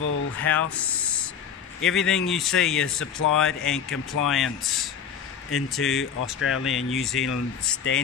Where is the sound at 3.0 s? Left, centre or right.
Left.